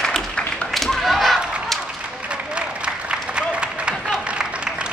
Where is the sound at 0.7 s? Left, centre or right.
Centre.